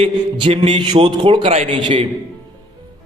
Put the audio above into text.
જેમની શોધખોળ કરાઈ રહી છે.